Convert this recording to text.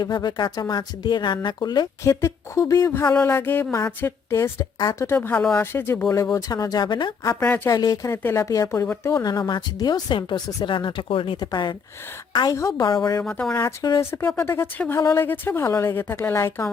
এভাবে কাঁচা মাছ দিয়ে রান্না করলে খেতে খুবই ভালো লাগে, মাছের টেস্ট এতটা ভালো আসে যে বলে বোঝানো যাবে না। আপনারা চাইলে এখানে তেলাপিয়ার পরিবর্তে অন্যান্য মাছ দিয়েও সেম প্রসেসে রান্নাটা করে নিতে পারেন। I hope বরাবরের মতো আমার আজকের রেসিপি আপনাদের কাছে ভালো লেগেছে। ভালো লেগে থাকলে লাইক,